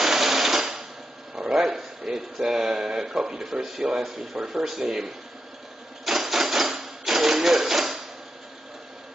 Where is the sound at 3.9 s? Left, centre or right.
Centre.